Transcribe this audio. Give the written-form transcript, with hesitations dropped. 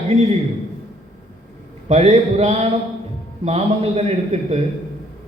അഗ്നിവീർ. പഴയ പുരാണ നാമങ്ങൾ തന്നെ എടുത്തിട്ട്.